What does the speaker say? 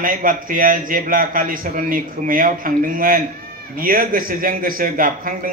बाथ्राया जेब्ला कालिचरणनि खोमायाव थांदोंमोन, बियो गोसोजों गोसो गाबखांदोंमोन।